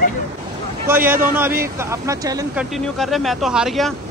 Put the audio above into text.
तो ये दोनों अभी अपना चैलेंज कंटिन्यू कर रहे हैं, मैं तो हार गया।